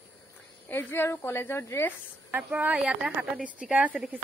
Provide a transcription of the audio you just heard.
এইযোৰ আৰু কলেজৰ ড্ৰেছ। তাৰ পৰা ইয়াতে হাতত ষ্টিকাৰ আছে, দেখিছে।